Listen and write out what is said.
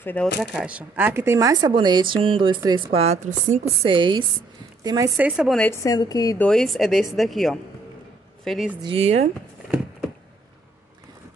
Foi da outra caixa. Ah, aqui tem mais sabonete. 1, 2, 3, 4, 5, 6. Tem mais 6 sabonetes, sendo que 2 é desse daqui, ó. Feliz dia.